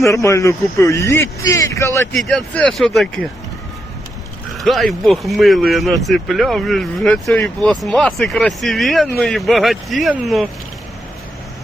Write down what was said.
Нормально купив. Етить колотить, а це що таке? Хай Бог милує, нацепляв вже цієї пластмаси красивенної, багатенно.